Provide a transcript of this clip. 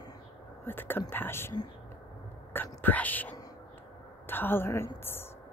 With compassion, compression, tolerance.